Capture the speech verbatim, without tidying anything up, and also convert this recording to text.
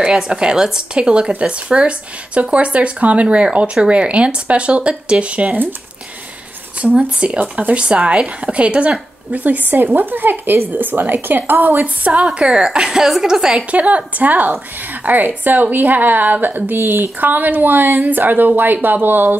Yes, okay, let's take a look at this first. So of course there's common, rare, ultra rare, and special edition. So let's see, oh, other side. Okay, it doesn't really say, what the heck is this one? I can't, oh, it's soccer. I was gonna say, I cannot tell. All right, so we have the common ones are the white bubbles.